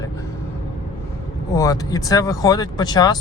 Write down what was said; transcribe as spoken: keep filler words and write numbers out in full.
От, і це виходить по часу.